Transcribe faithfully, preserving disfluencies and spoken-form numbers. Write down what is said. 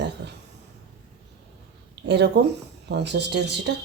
দেখো, এরকম কনসিস্টেন্সিটা।